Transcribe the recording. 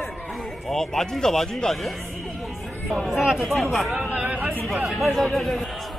마징가 아니에요? 이상아, 더 뒤로 가. 뒤로 가.